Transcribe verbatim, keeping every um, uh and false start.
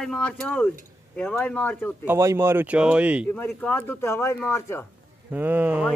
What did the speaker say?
मार चाओ, हवाई मार चौथे। हवाई मारो चाय। ये मेरी काद ते हवाई मार चा। हाँ।